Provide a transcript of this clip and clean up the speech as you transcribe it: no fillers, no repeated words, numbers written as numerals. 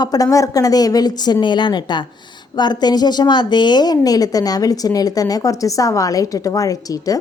പപ്പടം വറുക്കണതേ വെളിച്ചെണ്ണയിലാണ് കേട്ടോ. വറുത്തതിന് ശേഷം അതേ എണ്ണയിൽ തന്നെ, ആ വെളിച്ചെണ്ണയിൽ തന്നെ കുറച്ച് സവാള ഇട്ടിട്ട് വഴറ്റിയിട്ട്.